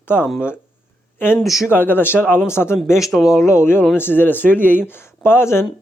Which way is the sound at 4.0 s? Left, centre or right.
Left.